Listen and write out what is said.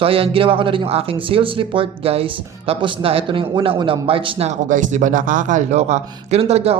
So ayan, ginawa ko na rin yung aking sales report, guys. Tapos na, ito na yung unang-una, March na ako, guys, 'di ba? Nakakaloka. Ganun talaga.